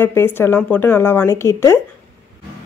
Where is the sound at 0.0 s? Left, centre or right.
Centre.